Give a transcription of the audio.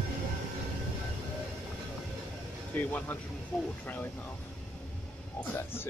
T104 trailing half of that.